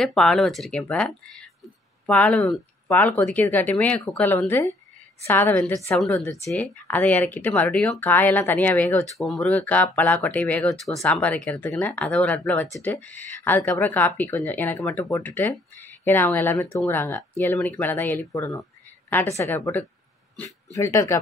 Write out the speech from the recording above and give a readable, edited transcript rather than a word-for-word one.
பாலும் வச்சுருக்கேன். இப்போ பால் கொதிக்கிறதுக்காட்டியுமே குக்கரில் வந்து சாதம் வெந்துருச்சு, சவுண்டு வந்துருச்சு. அதை இறக்கிட்டு மறுபடியும் காயெல்லாம் தனியாக வேக வச்சுக்குவோம். முருங்கைக்காய் பலாக்கொட்டையும் வேக வச்சுக்குவோம் சாம்பார் வைக்கிறதுக்குன்னு. அதை ஒரு அடுப்பில் வச்சுட்டு அதுக்கப்புறம் காப்பி கொஞ்சம் எனக்கு மட்டும் போட்டுட்டு, ஏன்னா அவங்க எல்லாருமே தூங்குறாங்க, 7 மணிக்கு மேலே தான் எழுப்பி போடணும். நாட்டு சர்க்கரை போட்டு ஃபில்டர் காப்பி.